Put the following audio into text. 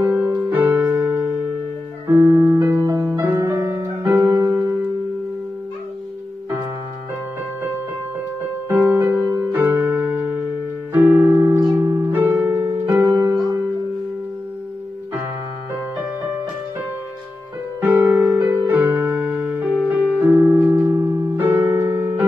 (no speech)